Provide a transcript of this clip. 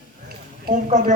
Hum Karbi.